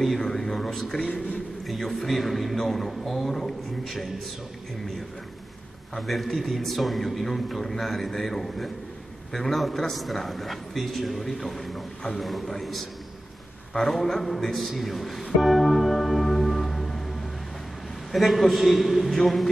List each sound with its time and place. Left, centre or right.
0.0 s speech: centre
1.0 s a man's voice: left
1.7 s a man's voice: centre
5.9 s a man's voice: centre
14.7 s music: centre
18.1 s a man's voice: centre